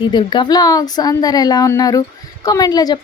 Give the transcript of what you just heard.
Durga vlogs. అందరు ఎలా ఉన్నారు? కామెంట్లో.